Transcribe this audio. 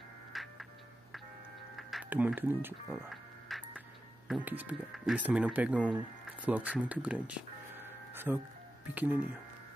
Tô muito lindinho, olha lá. Não quis pegar. Eles também não pegam flocos muito grande. Só pequenininho.